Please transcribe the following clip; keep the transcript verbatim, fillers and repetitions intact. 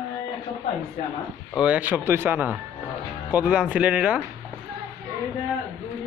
এক সপ্তাহ হয়েছে আমার। ও, এক সপ্তাহ হইছে আনা। কত আনছিলেন এটা? এটা দুই।